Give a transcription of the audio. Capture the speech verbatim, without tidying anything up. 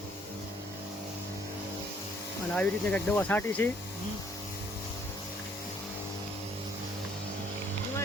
અને આવી રીતે કંઈક દવા છાંટી છે.